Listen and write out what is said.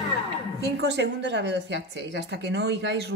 5 segundos a velocidad 6, hasta que no oigáis.